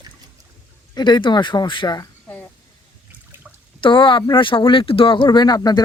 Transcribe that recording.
এটাই তোমার সমস্যা। হ্যাঁ। তো আপনারা সকলে একটু দোয়া করবেন আপনাদের।